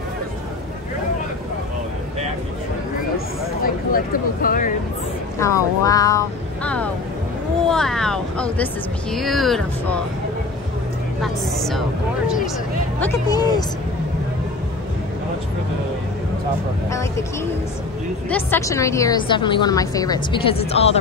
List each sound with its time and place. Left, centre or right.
3.6 s speech: left
5.4 s speech: centre
13.0 s a woman's voice: centre
18.3 s a woman's voice: centre